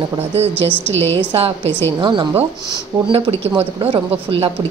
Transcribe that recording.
பண்ணக்கூடாது, ஜஸ்ட் லேசாக பிசையணும். நம்ம உருண்டை பிடிக்கும் போது கூட ரொம்ப ஃபுல்லாக.